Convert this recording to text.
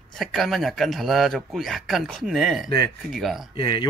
색깔만 약간 달라졌고 약간 컸네. 네. 크기가. 예.